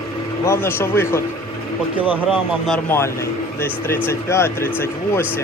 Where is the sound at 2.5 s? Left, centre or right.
Centre.